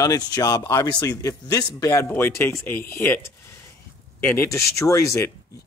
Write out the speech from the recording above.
Done its job. Obviously, if this bad boy takes a hit and it destroys it,